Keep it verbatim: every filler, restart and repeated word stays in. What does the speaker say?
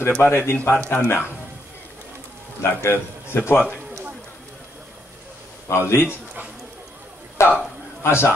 Întrebare din partea mea, dacă se poate. Mă auziți? Da. Așa.